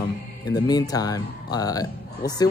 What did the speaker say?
In the meantime, we'll see.